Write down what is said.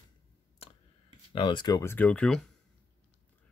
Now let's go with Goku.